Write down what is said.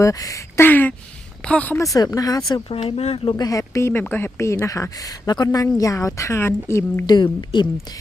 แต่พอเขามาเสิร์ฟนะคะเซอร์ไพรส์มากลุงก็ happy แมมก็ happy นะคะ แล้วก็นั่งยาวทานอิ่มดื่มอิ่ม